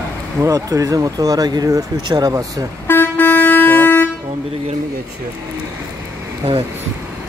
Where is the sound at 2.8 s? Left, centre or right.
Left.